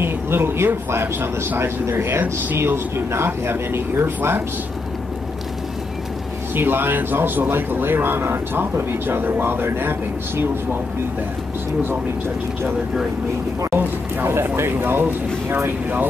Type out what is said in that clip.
Little ear flaps on the sides of their heads. Seals do not have any ear flaps. Sea lions also like to lay around on top of each other while they're napping. Seals won't do that. Seals only touch each other during mating. California gulls and herring gulls.